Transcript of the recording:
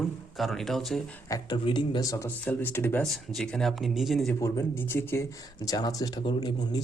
কারণ এটা হচ্ছে একটা রিডিং ব্যাচ, অর্থাৎ self study batch, যেখানে আপনি নিজে নিজে পড়বেন, নিজেকে জানার চেষ্টা করবেন এবং।